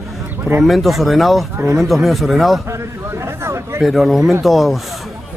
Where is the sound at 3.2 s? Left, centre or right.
Right.